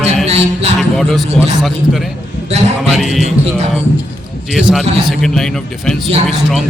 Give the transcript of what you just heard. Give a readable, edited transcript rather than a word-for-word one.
रहे हैं कि बॉर्डर्स को और सख्त करें, हमारी TSR की second line of defence को भी स्ट्रॉन्ग।